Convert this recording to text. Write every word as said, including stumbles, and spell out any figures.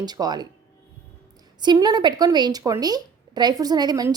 వేయించుకోవాలి. సిమ్లోనే పెట్టుకొని వేయించుకోండి. డ్రై ఫ్రూట్స్ అనేది మంచి.